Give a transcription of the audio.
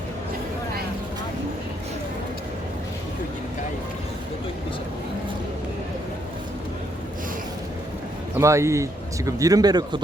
아마 이 지금 뉘른베르크.